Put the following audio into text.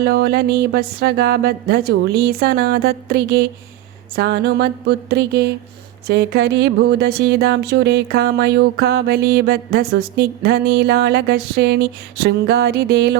ലോലനീപസ്രഗാബദ്ധചൂളീസനാധത്രികേ സാനുമത്പുത്രികേ ശേഖരീഭൂതശീതാംശുരേഖാമയൂഖാവലീബദ്ധസുസ്നിഗ്ധനീലാളകശ്രേണി ശൃംഗാരിതേ.